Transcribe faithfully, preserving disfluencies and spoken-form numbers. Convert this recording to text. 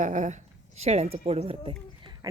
शेळ्यांचं पोट भरते.